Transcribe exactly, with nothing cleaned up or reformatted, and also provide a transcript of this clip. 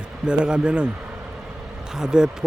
내려가면은 다대포.